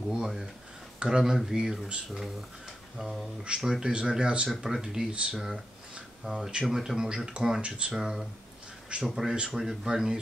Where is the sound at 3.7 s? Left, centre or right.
Right.